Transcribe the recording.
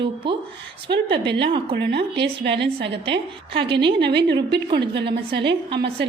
ಉಪ್ಪು, ಸ್ವಲ್ಪ ಬೆಲ್ಲ ಹಾಕ್ಕೊಳ್ಳೋಣ, ಟೇಸ್ಟ್ ಬ್ಯಾಲೆನ್ಸ್ ಆಗುತ್ತೆ. ಹಾಗೆಯೇ ನಾವೇನು ರುಬ್ಬಿಟ್ಕೊಂಡಿದ್ವಲ್ಲ ಮಸಾಲೆ, ಆ ಮಸಾಲೆ.